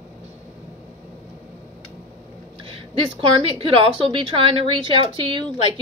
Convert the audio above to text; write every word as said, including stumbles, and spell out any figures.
This karmic could also be trying to reach out to you. Like,